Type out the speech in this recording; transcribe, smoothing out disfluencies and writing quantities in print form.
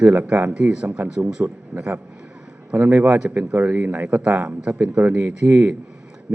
คือหลักการที่สำคัญสูงสุดนะครับ เพราะฉะนั้นไม่ว่าจะเป็นกรณีไหนก็ตาม ถ้าเป็นกรณีที่